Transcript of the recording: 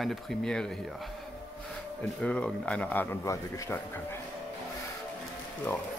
Premiere hier in irgendeiner Art und Weise gestalten können. So.